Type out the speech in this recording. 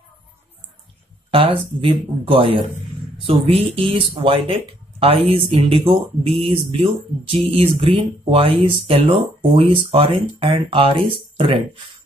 As VIBGYOR. So V is violet, I is indigo, B is blue, G is green, Y is yellow, O is orange and R is red.